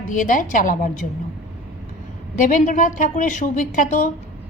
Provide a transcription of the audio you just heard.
দিয়ে দেয় চালাবার জন্য। দেবেন্দ্রনাথ ঠাকুরের সুবিখ্যাত।